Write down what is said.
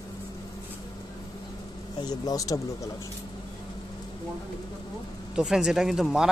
এই যে ব্লাউজটা ব্লু কালার। তো ফ্রেন্ডস, এটা কিন্তু মারা।